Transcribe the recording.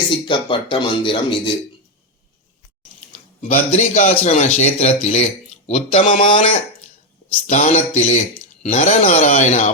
உபதேசிக்கப்பட்ட மந்திரம் இது. பத்ரிகாசிரம கஷேத்திரத்திலே உத்தமமான ஸ்தானத்திலே நரநாராயண